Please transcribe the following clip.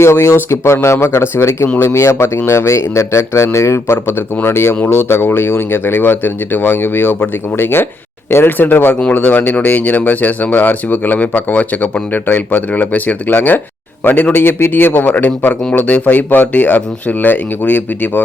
வீடியோவையும் ஸ்கிப் பண்ணாமல் கடைசி வரைக்கும் முழுமையாக பார்த்தீங்கன்னாவே இந்த டிராக்டரை நேரில் பார்ப்பதற்கு முன்னாடியே முழு தகவலையும் நீங்கள் தெளிவாக தெரிஞ்சுட்டு வாங்கி உபயோகப்படுத்திக்க முடியுங்க. நேரில் சென்று பார்க்கும் பொழுது வண்டியினுடைய engine number, chassis number, RC book எல்லாமே பக்கவாக செக்அப் பண்ணிட்டு ட்ரையல் பார்த்துட்டு வேலை பேசி எடுத்துக்கலாங்க. வண்டியினுடைய பிடிஏ பவர் அப்படின்னு பார்க்கும் பொழுது 5 பார்ட்டி ஆப்ஷன்ஸில் இங்கே கூடிய பிடிஏ பவர்.